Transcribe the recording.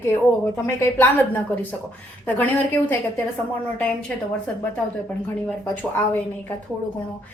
કે ઓહો, તમે કંઈ પ્લાન જ ન કરી શકો. તો ઘણીવાર કેવું થાય કે અત્યારે સમરનો ટાઈમ છે તો વરસાદ બતાવતો હોય, પણ ઘણીવાર પાછું આવે નહીં, કાં થોડો ઘણો.